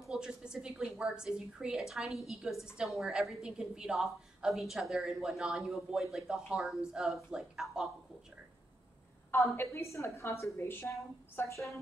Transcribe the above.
Aquaculture specifically works is you create a tiny ecosystem where everything can feed off of each other and whatnot, and you avoid like the harms of like aquaculture. At least in the conservation section.